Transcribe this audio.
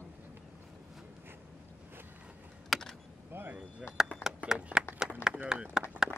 Fine. Yeah. 6.